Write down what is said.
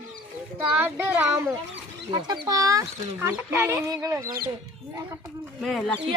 Third Ramu. Kattappa.